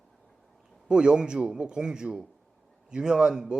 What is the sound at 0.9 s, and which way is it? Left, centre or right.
A man's voice, centre.